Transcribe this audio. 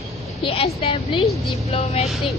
He established diplomatic